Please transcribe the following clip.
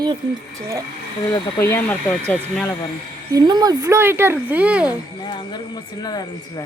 இருந்துச்சு. இதில் இந்த கொய்யா மரத்தை வச்சாச்சு. மேலே பாருங்க. இன்னுமா இவ்வளோ ஹைட்டாக இருக்குது. அங்கே இருக்கும்போது சின்னதாக இருந்துச்சுல.